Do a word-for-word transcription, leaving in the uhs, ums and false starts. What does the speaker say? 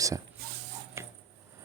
Все.